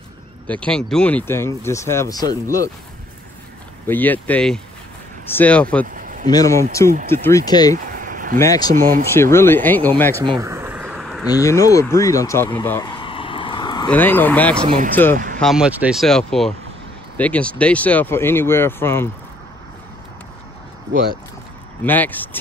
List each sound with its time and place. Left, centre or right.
0.5 s speech: centre
3.8 s speech: centre
5.9 s a sound: right
6.2 s speech: centre
7.7 s a sound: right
8.4 s speech: centre
8.7 s speech: right
9.1 s speech: centre
10.4 s a sound: centre
11.2 s speech: centre
13.8 s speech: centre
15.1 s speech: right
15.4 s speech: centre
21.8 s speech: centre